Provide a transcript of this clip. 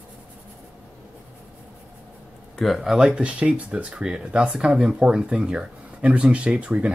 Good. I like the shapes that's created. That's the kind of the important thing here. Interesting shapes where you can